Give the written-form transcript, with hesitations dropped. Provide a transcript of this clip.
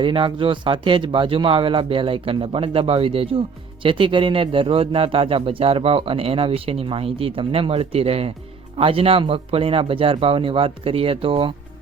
કરી નાખજો. સાથે જ બાજુમાં આવેલા બેલ આઇકનને પણ દબાવી દેજો, જેથી કરીને દરરોજના તાજા બજાર ભાવ અને એના વિશેની માહિતી તમને મળતી રહે. આજના મગફળીના બજાર ભાવની વાત કરીએ તો.